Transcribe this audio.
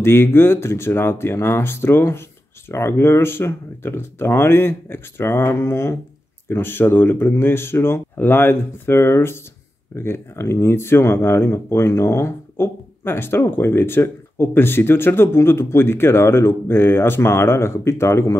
Dig, trincerati a nastro, stragglers, ritardatari, extra ammo, che non si sa dove le prendessero, Allied Thirst, perché all'inizio magari, ma poi no. Oh, beh, sta roba qua invece, Open City, a un certo punto tu puoi dichiarare Asmara, la capitale, come